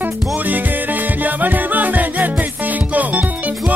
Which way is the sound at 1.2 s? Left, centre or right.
Right.